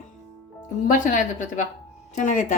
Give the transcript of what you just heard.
ತುಂಬ ಚೆನ್ನಾಗಿದೆ ಪ್ರತಿಭಾ. ಚೆನ್ನಾಗೈತಾ?